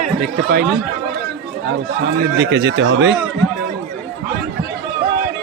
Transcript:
দেখতে পাইনি, আর সামনের দিকে যেতে হবে।